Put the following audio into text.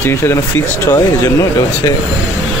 জিনিসটা যেন ফিক্সড হয়, এজন্য এটা হচ্ছে।